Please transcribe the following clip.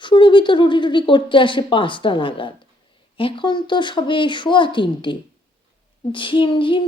সুরভি তো রুটি টুটি করতে আসে 5টা নাগাদ, এখন তো সবে 3:15। ঝিমঝিম।